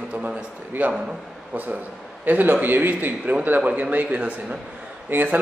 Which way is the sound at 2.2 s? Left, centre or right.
Right.